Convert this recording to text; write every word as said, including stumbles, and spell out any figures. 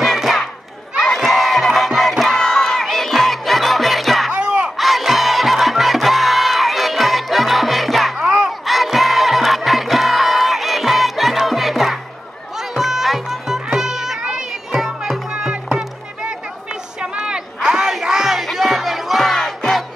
عايد عايد يوم الواد.